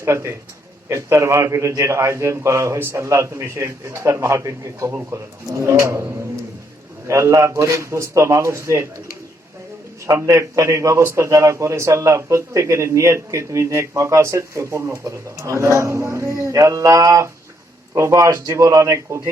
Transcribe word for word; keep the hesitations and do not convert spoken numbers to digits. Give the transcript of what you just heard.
সাথে ইফতার মাহফিলের যে আয়োজন করা হয়েছে, আল্লাহ তুমি সেই ইফতার মাহফিলকে কবুল করে নাও। আল্লাহ, গরিব দুস্থ মানুষদের সামনে ইফতারির ব্যবস্থা যারা করেছে, আল্লাহ প্রত্যেকের নিয়তকে তুমি নেক মাকাসেদকে পূর্ণ করে দাও। আল্লাহ, প্রবাস জীবন অনেক কঠিন।